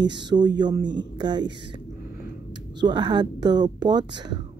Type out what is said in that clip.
It's so yummy, guys. So I had the pot.